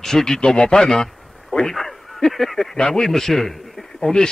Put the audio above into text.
Ceux qui tombent en panne, hein. Oui. Ben oui, monsieur. On est